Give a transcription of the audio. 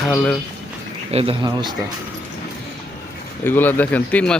খালের এই দেখেন অবস্থা। এগুলা দেখেন 3 মাস।